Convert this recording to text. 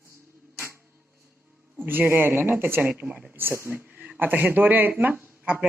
उजेड यायला ना, त्याच्याने तुम्हाला दिसत नाही. आता हे दोरे आहेत ना आपल्या.